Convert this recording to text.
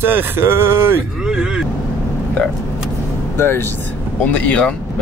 Zeg, hey. Daar. Daar is het. Onder Iran.